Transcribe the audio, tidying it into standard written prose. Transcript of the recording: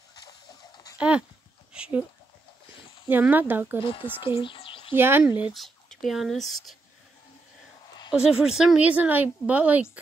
Ah, shoot. Yeah, I'm not that good at this game. Yeah, I'm mid, to be honest. Also, for some reason, I bought like